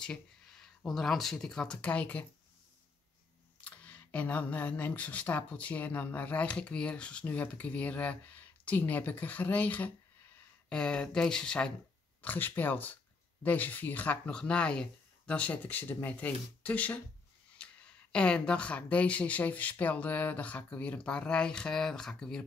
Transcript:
Onderhand zit ik wat te kijken. En dan neem ik zo'n stapeltje en dan rijg ik weer. Zoals nu heb ik er weer 10 heb ik er geregen. Deze zijn gespeld. Deze 4 ga ik nog naaien. Dan zet ik ze er meteen tussen. En dan ga ik deze eens even spelden. Dan ga ik er weer een paar rijgen. Dan ga ik er weer een